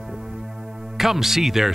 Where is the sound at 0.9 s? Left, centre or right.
Centre.